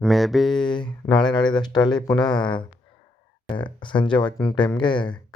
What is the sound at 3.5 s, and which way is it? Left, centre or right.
Speech, centre.